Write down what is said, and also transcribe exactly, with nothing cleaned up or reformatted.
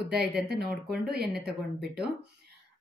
ಉದ್ದ ಇದೆ ಅಂತ ನೋಡಿಕೊಂಡು ಎಣ್ಣೆ ತಗೊಂಡ್ಬಿಟ್ಟು.